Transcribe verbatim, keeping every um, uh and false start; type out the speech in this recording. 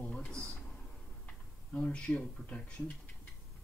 Bullets. Another shield protection.